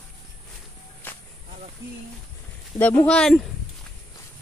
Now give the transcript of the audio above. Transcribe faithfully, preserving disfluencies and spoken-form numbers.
Damuhan.